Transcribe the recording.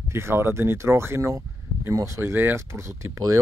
Fijadoras de nitrógeno, mimosoideas por su tipo de